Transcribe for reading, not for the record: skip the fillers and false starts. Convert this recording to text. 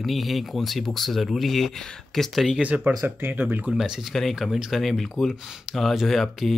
है, कौन सी बुक्स ज़रूरी है, किस तरीके से पढ़ सकते हैं, तो बिल्कुल मैसेज करें, कमेंट्स करें, बिल्कुल जो है आपकी।